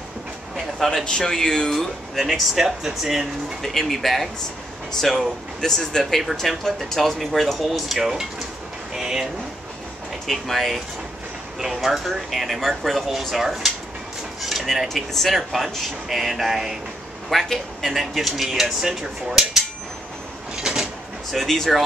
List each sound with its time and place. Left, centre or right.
0.7 s speech: centre
1.0 s speech: centre
2.2 s speech: centre
8.9 s a sound: centre
10.2 s speech: centre
14.4 s dishes: centre
14.9 s speech: centre
20.5 s a sound: centre
21.3 s speech: centre